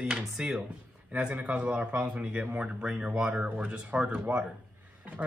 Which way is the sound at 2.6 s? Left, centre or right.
Right.